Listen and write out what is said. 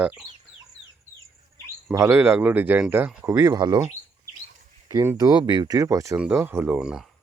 ভালোই লাগলো ডিজাইনটা, খুবই ভালো, কিন্তু বিউটির পছন্দ হলো না।